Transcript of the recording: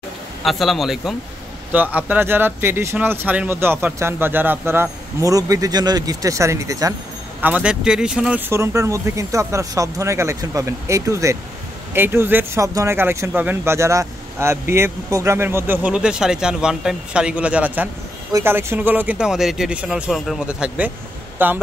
আসসালামু আলাইকুম। তো আপনারা যারা ট্রেডিশনাল শাড়ির মধ্যে অফার চান বা যারা আপনারা মুরব্বীদের জন্য গিফটের শাড়ি নিতে চান, আমাদের ট্রেডিশনাল শোরুমটার মধ্যে কিন্তু আপনারা সব ধরনের কালেকশন পাবেন, A to Z সব ধরনের কালেকশন পাবেন। বা যারা বিয়ে প্রোগ্রামের মধ্যে হলুদের শাড়ি চান, ওয়ান টাইম শাড়িগুলো যারা চান, ওই কালেকশনগুলো কিন্তু আমাদের এই ট্রেডিশনাল শোরুমটার মধ্যে থাকবে। তো আমরা